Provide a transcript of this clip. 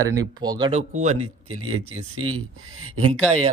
పొగడకు అని తెలియచేసి ఇంకా.